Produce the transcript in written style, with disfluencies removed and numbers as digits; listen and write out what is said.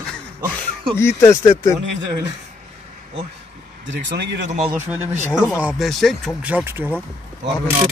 İyi test ettin. O neydi öyle? Oy. Direksiyona giriyordum, Allah şöyle bir şey. Oğlum ABS çok güzel tutuyor lan. Harbiden. ABS.